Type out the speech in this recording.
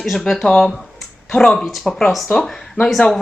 I żeby to robić po prostu. No i zauważyłam,